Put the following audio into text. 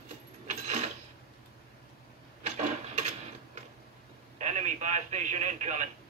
Enemy buy station incoming.